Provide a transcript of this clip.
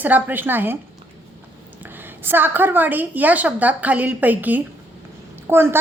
तिसरा प्रश्न आहे, साखरवाडी या शब्दात खालीलपैकी कोणता